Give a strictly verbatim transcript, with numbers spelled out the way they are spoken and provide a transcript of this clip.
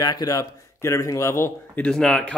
Jack it up, get everything level. It does not